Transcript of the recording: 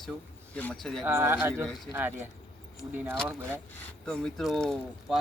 કે મચ્છરિયા કેવા ઉડી આ જો રહે છે. આ રહ્યા, ઉડીને આવો બધા. તો મિત્રો.